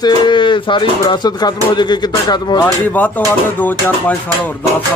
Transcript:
تے ساری وراثت ختم ہو جائے گی، کتنا ختم ہو جائے گی؟ ہاں جی، ودھ توں ودھ 2، 4، 5 سال ہور، 10 سال۔